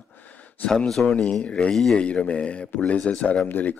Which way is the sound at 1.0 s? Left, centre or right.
Centre.